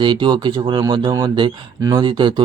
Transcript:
এটিও কিছুক্ষণের মধ্যে নদীতে।